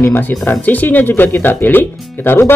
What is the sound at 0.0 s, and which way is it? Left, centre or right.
Speech, left.